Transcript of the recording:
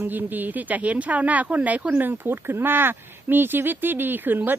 ยินดีที่จะเห็นชาวนาคนใดคนหนึ่งผุดขึ้นมา มีชีวิตที่ดีขึ้นเบิด